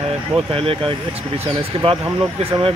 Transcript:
है, बहुत पहले का एक्सपीडिशन है। इसके बाद हम लोग के समय।